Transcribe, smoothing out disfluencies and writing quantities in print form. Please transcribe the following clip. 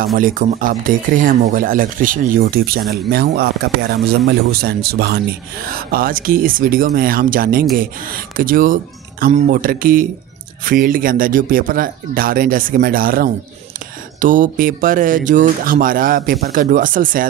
अस्सलामुअलैकुम, आप देख रहे हैं मुगल electrician YouTube channel. मैं हूं आपका प्यारा मुज़म्मिल हुसैन सुबहानी। आज की इस वीडियो में हम जानेंगे कि जो हम मोटर की फील्ड के अंदर जो पेपर डाल रहे हैं, जैसे कि मैं डाल रहा हूं, तो पेपर जो हमारा पेपर का जो असल साइज़।